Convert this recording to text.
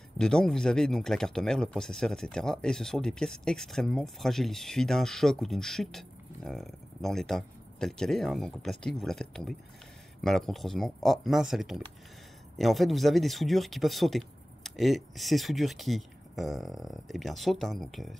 Dedans, vous avez donc la carte mère, le processeur, etc. Et ce sont des pièces extrêmement fragiles. Il suffit d'un choc ou d'une chute dans l'état tel qu'elle est, hein, donc le plastique, vous la faites tomber. Malencontreusement, oh mince, elle est tombée. Et en fait, vous avez des soudures qui peuvent sauter. Et ces soudures qui eh bien, sautent, hein, donc